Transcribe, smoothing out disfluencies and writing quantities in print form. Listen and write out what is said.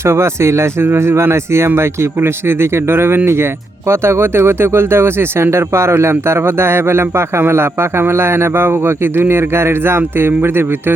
সব আছে, লাইসেন্স মাইসেন্স বানাইছি। এম ভাই কি পুলিশের দিকে ডরাবেন নিকে? কথা কইতে কইতে কলতাকুচি সেন্টার পার হইলাম। তারপর দেখা পেলাম পাখা মেলা। পাখা মেলা এনে বাবু কয় কি দুনিয়ার গাড়ির জামতে এমবিদের ভিতর।